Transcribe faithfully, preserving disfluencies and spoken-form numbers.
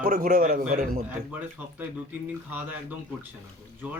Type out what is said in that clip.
করে ঘুরে বেড়াবে ঘরের মধ্যে। একবারে সপ্তাহে দু তিন দিন খাওয়া দাওয়া একদম করছে না, জ্বর।